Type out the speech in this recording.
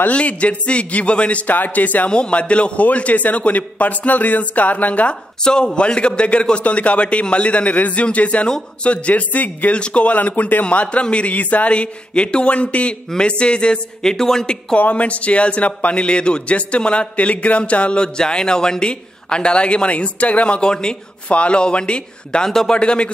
మళ్ళీ Jersey give అవేని start చేశాము. మధ్యలో హోల్డ్ చేశాను కొన్ని పర్సనల్ రీజన్స్ కారణంగా. So world cup దగ్గరకు వస్తుంది కాబట్టి మళ్ళీ దాన్ని రెజ్యూమ్ చేశాను. సో జెర్సీ గెలుచుకోవాలనుకుంటే మాత్రం మీరు ఈసారి ఎటువంటి మెసేజెస్, ఎటువంటి కామెంట్స్ చేయాల్సిన పని లేదు. జస్ట్ మన టెలిగ్రామ్ ఛానల్లో జాయిన్ అవ్వండి అండ్ అలాగే మన ఇన్స్టాగ్రామ్ అకౌంట్ని ఫాలో అవ్వండి. దాంతోపాటుగా మీకు